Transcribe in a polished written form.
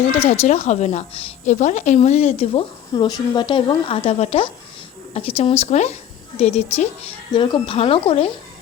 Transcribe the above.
এটা ঝরঝরা হবে না। এবার এর মধ্যে দিয়ে দেবো রসুন বাটা এবং আদা বাটা 1 চামচ করে দিয়ে দিচ্ছি। এবার খুব ভালো করে।